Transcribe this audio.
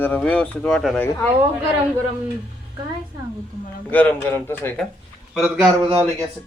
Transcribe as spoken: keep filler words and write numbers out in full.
जरा व्यवस्थित वाटा नाही का? अहो, गरम गरम काय सांगू तुम्हाला. गरम गरम तसं आहे का? परत गारवा झालं की असं.